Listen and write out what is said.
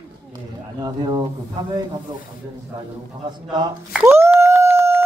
예, 안녕하세요. 그 파묘의 감독 강전입니다. 여러분 반갑습니다.